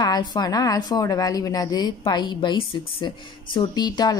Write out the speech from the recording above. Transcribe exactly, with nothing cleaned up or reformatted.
ஆல்ஃபானா ஆல்ஃபாவோட value என்னது? Pi by six. So theta.